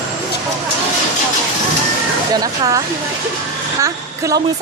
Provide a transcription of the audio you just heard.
เดี๋ยวนะคะ ฮะ คือเรามือ